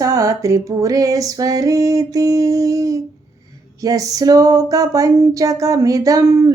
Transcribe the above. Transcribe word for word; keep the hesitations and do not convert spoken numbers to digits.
సా త్రిపురేశ్వరీతి. యశ్లోకపంచకమిదం.